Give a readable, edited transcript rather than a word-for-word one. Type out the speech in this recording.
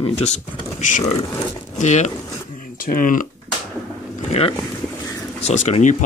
Let me just show there and turn. There we go. So it's got a new